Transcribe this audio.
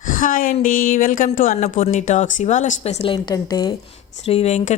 Hi అండి, welcome to Annapurni talks. ఇవాళ special ఏంటంటే శ్రీ వెంకట